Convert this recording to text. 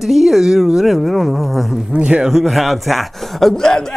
Did he?